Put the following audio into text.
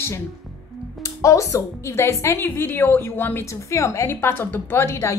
Also, if there is any video you want me to film, any part of the body that